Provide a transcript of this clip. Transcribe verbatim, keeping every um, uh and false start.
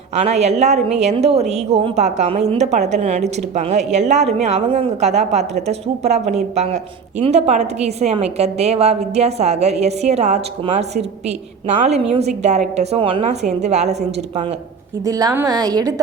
ஆனால் எல்லாருமே எந்த ஒரு ஈகோவும் பார்க்காம இந்த படத்தில் நடிச்சிருப்பாங்க. எல்லாருமே அவங்கவுங்க கதாபாத்திரத்தை சூப்பராக பண்ணியிருப்பாங்க. இந்த படத்துக்கு இசையமைக்க தேவா, வித்யாசாகர், எஸ் ஏ ராஜ்குமார், சிற்பி நாலு மியூசிக் டைரக்டர்ஸும் ஒன்றா சேர்ந்து வேலை செஞ்சுருப்பாங்க. இது இல்லாமல் எடுத்த.